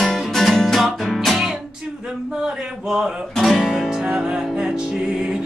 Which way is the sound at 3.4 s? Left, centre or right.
Centre.